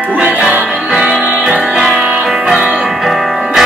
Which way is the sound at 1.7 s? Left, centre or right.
Centre.